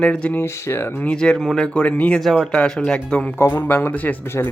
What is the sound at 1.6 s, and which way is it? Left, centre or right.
Speech, left.